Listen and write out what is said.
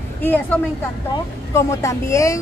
Y eso me encantó, como también.